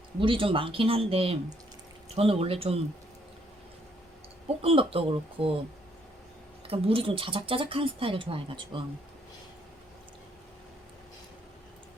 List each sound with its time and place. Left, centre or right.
0.2 s speech: right
4.4 s speech: right
6.7 s speech: right